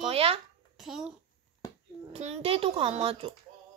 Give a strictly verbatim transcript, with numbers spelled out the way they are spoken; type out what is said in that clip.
거야? 붕대도 감아줘.